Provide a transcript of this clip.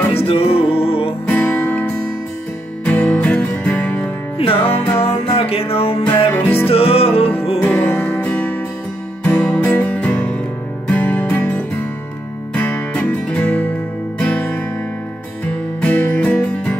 Door. No, no, knocking on heaven's door.